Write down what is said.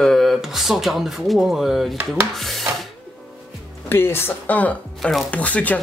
Pour 149 €, hein, dites-le vous. PS1, alors pour ceux qui